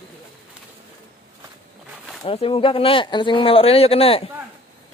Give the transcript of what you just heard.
Ana sing munggah kena, ana sing melok rene ya kena.